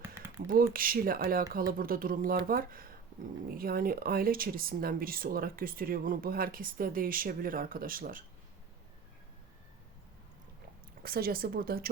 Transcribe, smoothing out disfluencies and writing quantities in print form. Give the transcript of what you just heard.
Bu kişiyle alakalı burada durumlar var. Yani aile içerisinden birisi olarak gösteriyor bunu. Bu herkeste değişebilir arkadaşlar. Kısacası burada çok